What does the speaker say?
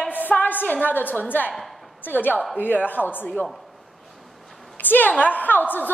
发现它的存在，这个叫愚而好自用。见而好自。